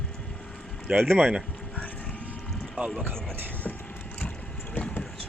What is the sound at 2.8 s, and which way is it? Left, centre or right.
Speech, right.